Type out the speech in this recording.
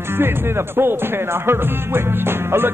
Sitting in a bullpen, I heard a switch. I looked.